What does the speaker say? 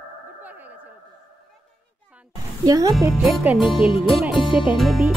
यहाँ पे ट्रैक करने के लिए मैं इससे पहले भी।